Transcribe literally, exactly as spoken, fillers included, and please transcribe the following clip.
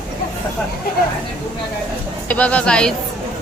हे बघा गाईज.